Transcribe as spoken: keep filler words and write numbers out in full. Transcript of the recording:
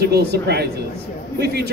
Surprises. We feature.